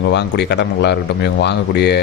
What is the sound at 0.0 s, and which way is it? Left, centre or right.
A man's voice, left.